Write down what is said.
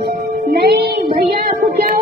नहीं भैया, आपको क्या?